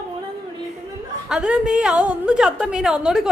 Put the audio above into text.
അതിന് നീ ഒന്ന് ചത്ത മീനാ ഒന്നുകൂടി.